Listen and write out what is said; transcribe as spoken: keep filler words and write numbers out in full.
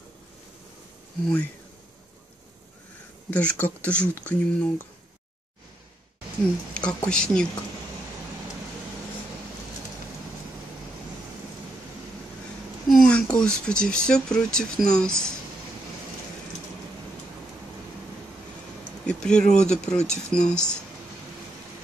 Ой, даже как-то жутко немного. Какой снег. Ой, Господи, все против нас. И природа против нас.